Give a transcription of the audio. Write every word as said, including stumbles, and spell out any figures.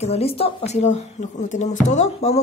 Quedó listo, así lo, lo, lo tenemos todo. Vamos.